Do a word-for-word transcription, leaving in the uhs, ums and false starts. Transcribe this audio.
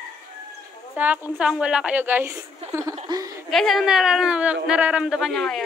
Sa kung saan wala kayo, guys. Guys, ano nararamdaman, nararamdaman nyo ngayon?